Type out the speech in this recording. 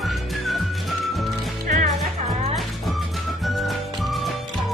ข้าวนะคะ